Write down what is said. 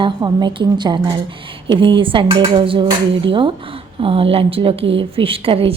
Home making channel. ఇది Sunday రోజు video. లంచ్లోకి fish curry.